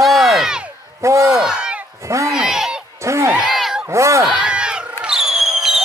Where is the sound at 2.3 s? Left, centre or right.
Centre.